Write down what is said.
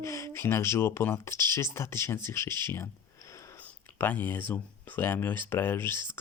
W Chinach żyło ponad 300 tysięcy chrześcijan. Panie Jezu, Twoja miłość sprawia, że wszystko